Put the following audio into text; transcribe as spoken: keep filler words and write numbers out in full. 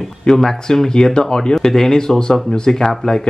You maximum hear the audio with any source of music app like